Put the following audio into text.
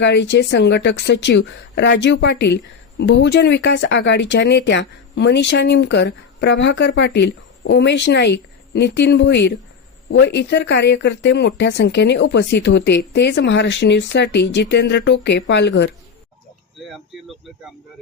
आघाडीचे संघटक सचिव राजीव पाटील, बहुजन विकास आघाडीच्या नेत्या मनीषा निमकर, प्रभाकर पाटील, उमेश नाईक, नितीन भोईर व इतर कार्यकर्ते मोठ्या संख्येने उपस्थित होते. तेज महाराष्ट्र न्यूजसाठी जितेंद्र टोके, पालघर. ते आमचे लोकनेते आमदार.